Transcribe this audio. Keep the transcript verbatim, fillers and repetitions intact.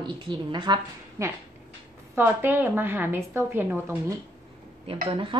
อีกทีหนึ่งนะครับ เนี่ย forte มาหา mezzo piano ตรงนี้ เตรียมตัวนะคะ